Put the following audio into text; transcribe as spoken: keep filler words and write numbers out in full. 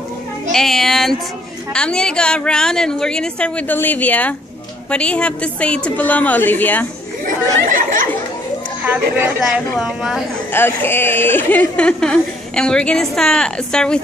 And I'm gonna go around and we're gonna start with Olivia. What do you have to say to Paloma, Olivia? Uh, happy birthday, Paloma. Okay. And we're gonna start, start with